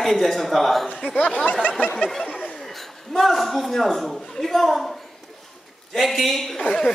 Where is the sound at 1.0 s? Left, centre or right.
Left.